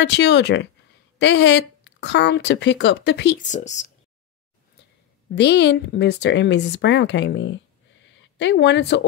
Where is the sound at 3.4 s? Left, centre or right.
Left.